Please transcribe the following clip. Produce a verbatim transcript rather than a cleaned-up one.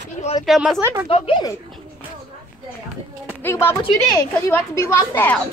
You want to throw my slipper? Go get it. Think about what you did, because you about to be locked out.